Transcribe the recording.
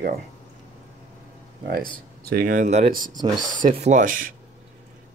Go. Nice. So you're gonna let it, it's gonna sit flush.